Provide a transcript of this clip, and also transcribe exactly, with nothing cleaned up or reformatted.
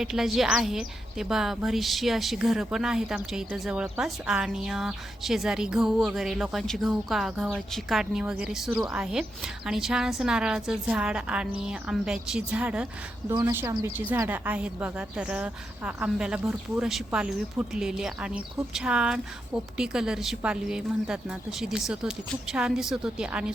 साईडला जे आहे ते बा बरीचशी अशी घरं पण आहेत आमच्या इथं जवळपास आणि अ, शेजारी गहू वगैरे, लोकांची गहू का गव्हाची काढणी वगैरे सुरू आहे. आणि छान असं नारळाचं झाड आणि आंब्याची झाडं, दोन अशी आंब्याची झाडं आहेत बघा. तर अ, आंब्याला भरपूर अशी पालवी फुटलेली आणि खूप छान पोपटी कलरची पालवी म्हणतात ना, तशी दिसत होती, खूप छान दिसत होती. आणि.